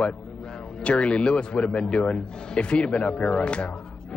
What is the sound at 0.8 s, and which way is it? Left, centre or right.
A man's voice, left.